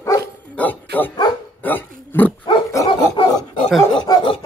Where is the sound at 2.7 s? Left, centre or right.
Left.